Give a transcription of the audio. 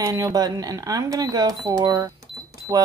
Manual button, and I'm gonna go for 12.